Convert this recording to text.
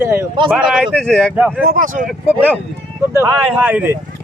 বাড়া আইতেছে একদম। কোপ দাও। হাই হাই রে।